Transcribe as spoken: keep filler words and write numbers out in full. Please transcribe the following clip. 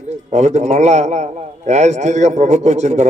కాబట్టి మళ్ళా యాజ్ గా ప్రభుత్వం వచ్చిన తర్వాత.